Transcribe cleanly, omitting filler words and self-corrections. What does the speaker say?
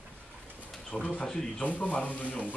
저도 사실 이 정도 많은 돈이 온 걸.